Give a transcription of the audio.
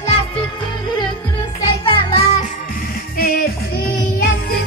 Last, safe at last. It's the end.